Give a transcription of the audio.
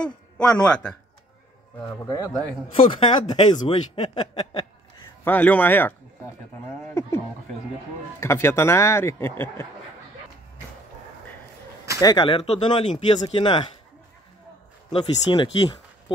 Uma nota. Ah, vou ganhar 10, né? Vou ganhar 10 hoje. Valeu, Marreco. O café tá na área, vou tomar um cafezinho depois. Café tá na área. É, galera, tô dando uma limpeza aqui na oficina aqui.